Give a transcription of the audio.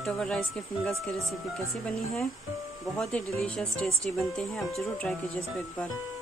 Over rice के fingers की recipe कैसी बनी है, बहुत ही डिलीशियस टेस्टी बनते हैं। आप ज़रूर ट्राई कीजिए इसको एक बार।